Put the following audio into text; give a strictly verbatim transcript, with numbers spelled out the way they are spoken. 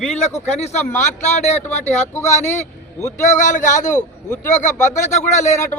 వీళ్లకు కనీసం మాట్లాడేటువంటి హక్కు కానీ, ఉద్యోగాలు కాదు, ఉద్యోగ భద్రత కూడా లేనటువంటి.